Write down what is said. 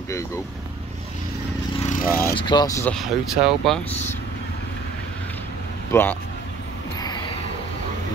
Google. It's classed as a hotel bus, but